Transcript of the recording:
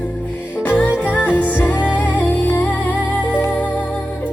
I gotta say, yeah.